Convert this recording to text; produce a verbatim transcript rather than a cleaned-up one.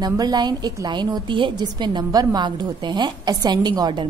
Number line एक line होती है जिसपे नंबर मार्क्ड होते हैं असेंडिंग ऑर्डर।